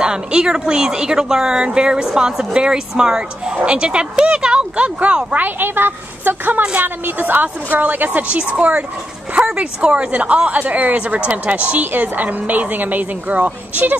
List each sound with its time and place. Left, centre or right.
0.0 s a woman's voice: centre
5.6 s speech: right
6.6 s a woman's voice: right
7.1 s a woman's voice: right